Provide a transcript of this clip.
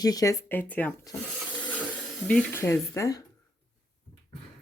İki kez et yaptım. Bir kez de.